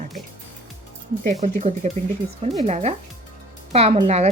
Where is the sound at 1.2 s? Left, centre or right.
Right.